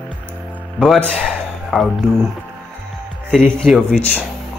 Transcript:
But I'll do 3 of each.